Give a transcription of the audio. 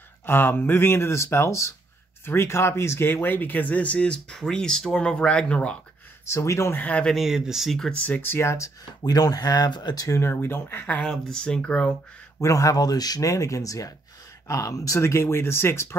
Moving into the spells, 3 copies Gateway, because this is pre-Storm of Ragnarok. So we don't have any of the Secret Six yet. We don't have a tuner. We don't have the Synchro. We don't have all those shenanigans yet. So the Gateway to 6.